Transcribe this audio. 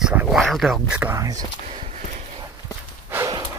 It's like wild dogs, guys.